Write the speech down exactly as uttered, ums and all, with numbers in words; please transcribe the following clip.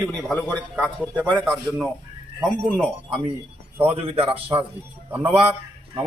উনি ভালো করে কাজ করতে পারে, তার জন্য সম্পূর্ণ আমি সহযোগিতার আশ্বাস দিচ্ছি। ধন্যবাদ।